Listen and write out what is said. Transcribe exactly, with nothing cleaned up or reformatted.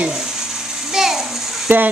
Ben. Ben.